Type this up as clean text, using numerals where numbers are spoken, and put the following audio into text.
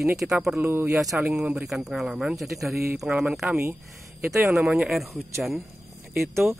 Ini kita perlu ya saling memberikan pengalaman. Jadi dari pengalaman kami itu yang namanya air hujan itu.